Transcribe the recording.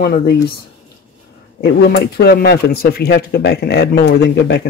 One of these, it will make 12 muffins, so if you have to go back and add more, then go back and